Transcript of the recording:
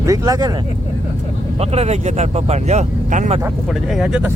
બીક લાગે ને? પકડે રહી ગયા તાર પપ્પાને. જો કાનમાં થાકવું પડે છે. એ હજુ તો.